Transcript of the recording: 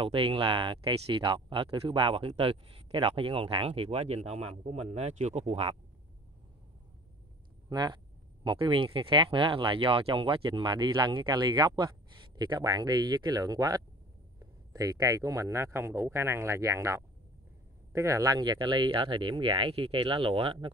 Đầu tiên là cây xì đọt ở cửa thứ ba và thứ tư, cái đọt nó vẫn còn thẳng thì quá trình tạo mầm của mình nó chưa có phù hợp. Đó. Một cái nguyên nhân khác nữa là do trong quá trình mà đi lân cái kali gốc á, thì các bạn đi với cái lượng quá ít thì cây của mình nó không đủ khả năng là dàn đọt. Tức là lân và kali ở thời điểm gãy khi cây lá lụa nó.